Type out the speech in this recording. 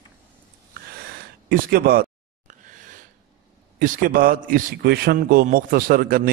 इसके बाद इस इक्वेशन को मुख्तसर करने।